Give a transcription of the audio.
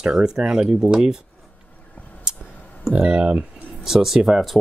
To earth ground, I do believe. So let's see if I have